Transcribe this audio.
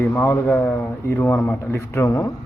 మామూలుగా ఈ రూమ్ అనమాట, లిఫ్ట్ రూము.